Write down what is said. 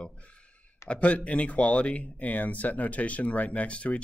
I put inequality and set notation right next to each